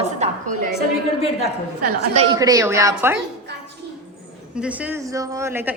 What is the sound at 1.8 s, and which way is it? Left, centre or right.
A woman's voice, centre.